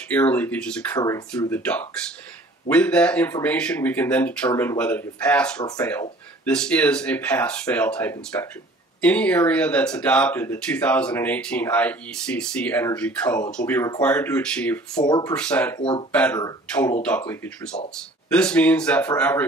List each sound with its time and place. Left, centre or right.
0.1 s speech: centre
15.0 s speech: centre
15.3 s speech: centre
15.8 s speech: centre
16.1 s speech: centre